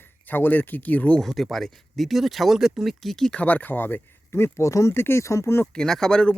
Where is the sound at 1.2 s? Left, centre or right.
Centre.